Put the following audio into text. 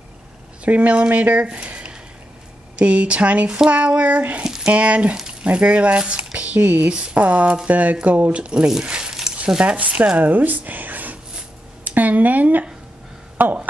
3 millimeter, the tiny flower, and my very last piece of the gold leaf. So that's those. And then, oh,